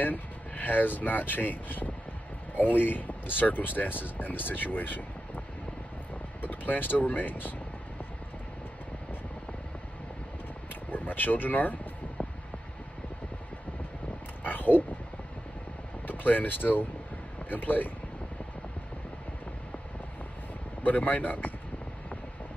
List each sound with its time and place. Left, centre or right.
0.0 s speech: left
6.4 s speech: left
10.7 s speech: left
12.2 s mechanical fan: left
14.4 s a sound: left
16.1 s speech: left
20.8 s speech: left